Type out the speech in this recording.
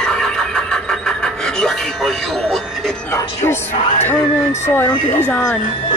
Lucky for you, it's not your Here's Tower Mailing Soul. I don't think he's on.